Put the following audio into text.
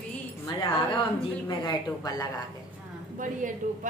मजा आ गया, हम झील में गए टोपा लगा के। बढ़िया टोपा।